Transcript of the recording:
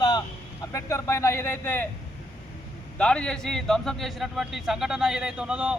అంబేద్కర్ పైన ఏదైతే దాడి చేసి ధ్వంసం చేసినటువంటి సంఘటన ఏదైతే ఉన్నదో.